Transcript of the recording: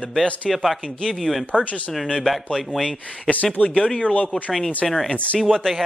The best tip I can give you in purchasing a new backplate and wing is simply go to your local training center and see what they have.